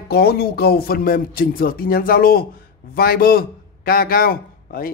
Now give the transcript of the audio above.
Có nhu cầu phần mềm chỉnh sửa tin nhắn Zalo, Viber, Kakao. Đấy.